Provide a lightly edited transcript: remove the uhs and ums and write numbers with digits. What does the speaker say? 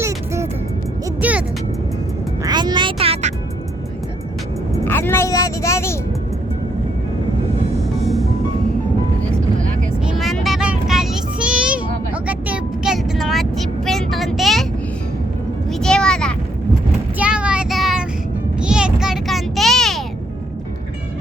ఇద్దుడు and my తాత and my daddy. మేమందరం కలిసి ఒక ట్రిప్కి వెళ్తున్నాం. ఆ ట్రిప్ ఏంటంటే విజయవాడ. విజయవాడకి ఎక్కడికంటే.